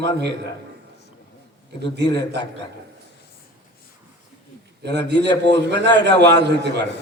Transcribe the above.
হয়ে যায়, কিন্তু দিলে তাক থাকে। যারা দিলে পৌঁছবে না, এটা ওয়াজ হইতে পারে না।